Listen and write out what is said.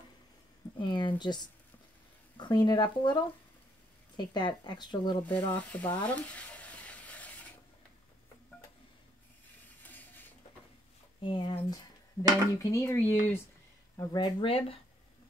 And just clean it up a little. Take that extra little bit off the bottom. And then you can either use a red rib.